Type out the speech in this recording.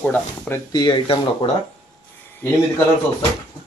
కూడా ప్రతి ఐటెంలో కూడా 8 కలర్స్ వస్తాయి.